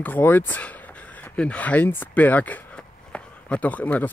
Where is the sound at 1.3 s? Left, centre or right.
Left.